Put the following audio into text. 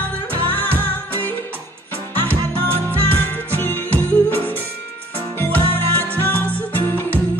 Around me, I had no time to choose what I chose to do.